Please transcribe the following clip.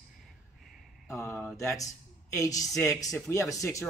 That's age 6. If we have a 6-year-old.